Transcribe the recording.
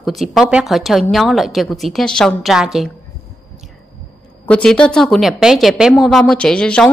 Kuv txiv paub peb qhov chaw nyob lawm ces kuv txiv thiaj sau nra ces kuv txiv tuaj txog kuv niam peb ces peb muaj vaj muaj tsev zoo zoo.